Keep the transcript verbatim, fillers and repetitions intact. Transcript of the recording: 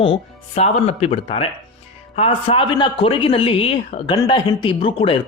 ಸಾವನ್ನಪ್ಪಿ ಬಿಡ್ತಾರೆ. ಆ ಸಾವಿನ ಕೊರಗಿನಲ್ಲಿ ಗಂಡ ಹೆಂಡತಿ ಇಬ್ರು ಕೂಡ ಇರ್ತಾರೆ.